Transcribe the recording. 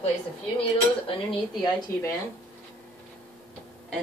Place a few needles underneath the IT band. And